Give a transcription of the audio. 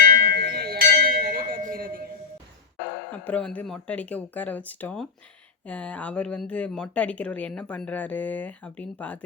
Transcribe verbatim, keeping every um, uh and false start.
அப்புறம் வந்து மொட்டை அடிக்க உட்கார வச்சிட்டோம். அவர் வந்து மொட்டை அடிக்கிறவர் என்ன பண்ணுறாரு அப்படின்னு பார்த்து.